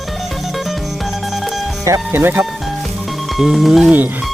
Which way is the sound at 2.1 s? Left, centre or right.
Right.